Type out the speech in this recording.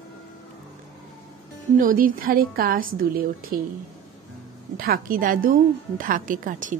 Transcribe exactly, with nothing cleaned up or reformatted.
নদীর ধারে কাশ দুলে ওঠে, ঢাকি দাদু ঢাকে কাঠি।